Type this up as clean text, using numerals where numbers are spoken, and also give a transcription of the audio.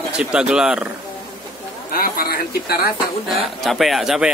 Cipta Gelar. Nah, Parahan Cipta Rasa udah. Nah, capek ya, capek.